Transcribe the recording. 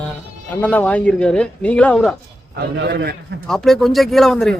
அண்ணன் தான் வாங்கியிருக்காரு. நீங்களா அவரா? அப்படியே கொஞ்சம் கீழே வந்துருங்க.